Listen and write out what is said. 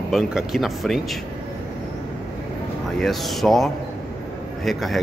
Banca aqui na frente. Aí é só recarregar.